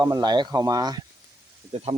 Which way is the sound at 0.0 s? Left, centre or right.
Centre.